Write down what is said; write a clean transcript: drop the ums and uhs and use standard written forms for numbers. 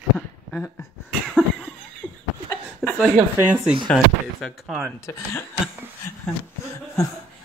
It's like a fancy cunt. It's a cunt.